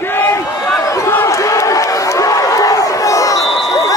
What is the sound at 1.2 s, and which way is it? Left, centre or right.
Crowd, left.